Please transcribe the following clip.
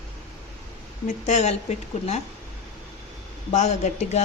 మెత్తగా కలిపెట్టుకున్న, బాగా గట్టిగా.